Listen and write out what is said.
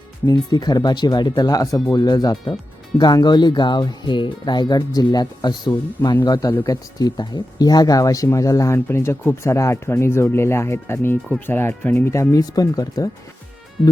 Means ती खरबाची वाडी त्याला असं बोललं जातं. गांगवली गाव हे रायगड जिल्ह्यात असून माणगाव तालुक्यात स्थित आहे. ह्या गावाशी माझ्या लहानपणीच्या खूप साऱ्या आठवणी जोडलेल्या आहेत आणि खूप साऱ्या आठवणी मी त्या मिस पण करतो.